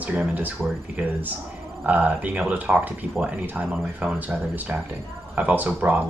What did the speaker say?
Instagram and Discord because being able to talk to people at any time on my phone is rather distracting. I've also broadly